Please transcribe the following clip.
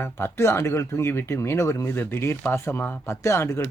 10 ஆண்டுகள் தூங்கிவிட்டு மீனவர் மீது திடீர் பாசமா? 10 ஆண்டுகள்.